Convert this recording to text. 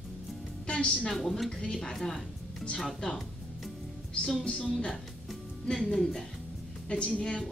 但是呢，我们可以把它炒到松松的、嫩嫩的。那今天。